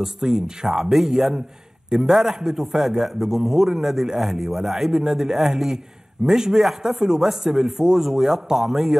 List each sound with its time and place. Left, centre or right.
0.0 s a man's voice: centre